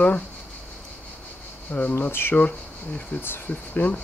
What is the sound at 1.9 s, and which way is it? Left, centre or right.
Speech, left.